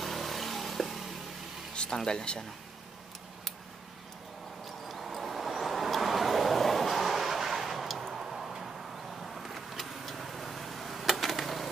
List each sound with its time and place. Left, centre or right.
0.0 s vehicle: centre
2.0 s speech: centre
4.6 s vehicle: centre